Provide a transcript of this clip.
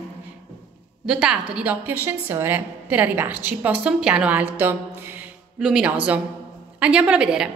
Dotato di doppio ascensore per arrivarci, posto un piano alto, luminoso. Andiamolo a vedere.